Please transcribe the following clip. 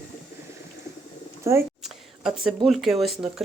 А цибульки ось накрили.